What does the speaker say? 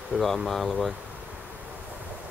About a mile away.